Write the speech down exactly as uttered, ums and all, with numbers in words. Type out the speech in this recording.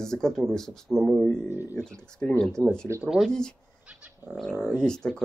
За которой, собственно, мы этот эксперимент и начали проводить. Есть такая.